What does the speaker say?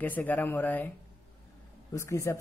कैसे गर्म हो रहा है उसके हिसाब।